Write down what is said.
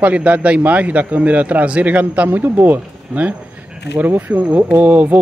Qualidade da imagem da câmera traseira já não tá muito boa, né? Agora eu vou